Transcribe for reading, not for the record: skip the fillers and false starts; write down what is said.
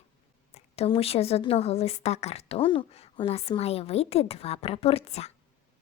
Тому що з одного листа картону у нас має вийти два прапорця.